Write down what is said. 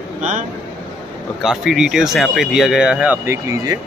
हाँ। और काफ़ी डिटेल्स यहाँ पे दिया गया है, आप देख लीजिए।